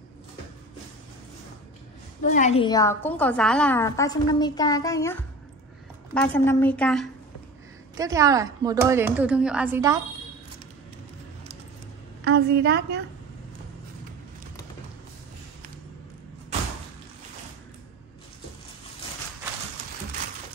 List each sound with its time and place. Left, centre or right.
2.2 s a woman's voice: left; by 7.1 s centre
7.9 s speech: centre
12.3 s a woman's voice: right